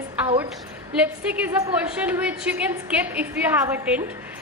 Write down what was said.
Out. Lipstick is a portion which you can skip if you have a tint.